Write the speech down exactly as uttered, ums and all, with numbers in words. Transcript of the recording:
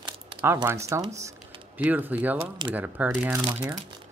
All rhinestones. Beautiful yellow. We got a party animal here.